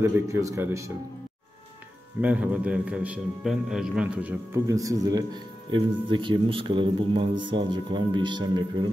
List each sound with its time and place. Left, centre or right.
0.0 s speech: centre
2.2 s a man's voice: centre